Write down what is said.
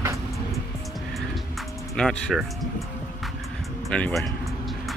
Not sure. Anyway.